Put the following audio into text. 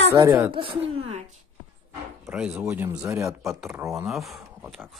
Заряд. Поснимать. Производим заряд патронов. Вот так.